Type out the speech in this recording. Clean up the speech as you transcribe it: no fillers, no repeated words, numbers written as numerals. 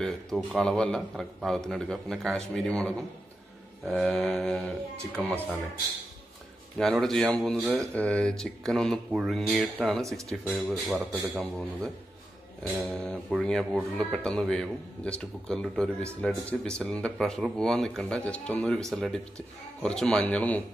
തൂക്കളവല്ല, correct പാകത്തിന് എടുക്കുക. പിന്നെ കാശ്മീരി മുളകും ചിക്കൻ മസാലയും. ഞാനിവിടെ ചെയ്യാൻ പോകുന്നത് ചിക്കൻ ഒന്ന് പുഴുങ്ങിയിട്ടാണ് 65 വറുത്തെടുക്കാൻ പോകുന്നത്. പുഴുങ്ങിയ കൂടുതൽ പെട്ടെന്ന് വേവും. ജസ്റ്റ് കുക്കറിലിട്ട് ഒരു വിസിലടിച്ച്, വിസിലിന്റെ പ്രഷർ പോകാൻ നിൽക്കണ്ട, ജസ്റ്റ് ഒന്നൊരു വിസിലടിപ്പിച്ച് കുറച്ച് മഞ്ഞളും.